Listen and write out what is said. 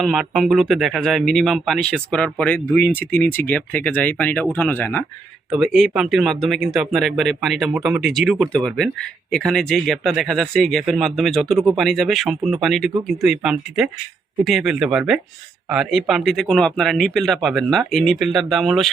মাঠ পাম্পগুলোতে দেখা যায় মিনিমাম পানি সেচ করার পরে 2 ইঞ্চি 3 ইঞ্চি গ্যাপ থেকে যায়, এই পানিটা উঠানো যায় না। তবে এই পাম্পটির মাধ্যমে কিন্তু আপনার একবারে পানিটা মোটামুটি জিরো করতে পারবেন। এখানে যেই গ্যাপটা দেখা যাচ্ছে, এই গ্যাপের মাধ্যমে যতটুকু পানি যাবে সম্পূর্ণ পানিটুকু কিন্তু এই পাম্পটিতে উঠিয়ে ফেলতে পারবে। আর এই পাম্পটিতে কোনো আপনারা নিপেলটা পাবেন না। এই নিপেলটার দাম হলো